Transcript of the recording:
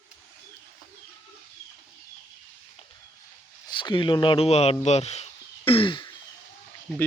আজকে হইল নাড়ুয়া হাটবার।